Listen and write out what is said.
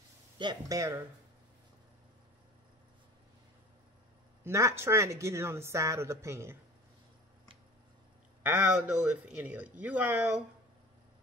That batter. Not trying to get it on the side of the pan. I don't know if any of you all.